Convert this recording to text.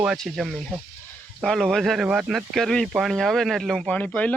આછી જમીન છે. તો હાલો, વધારે વાત નથી કરવી. પાણી આવે ને એટલે હું પાણી પાઈ લઉં.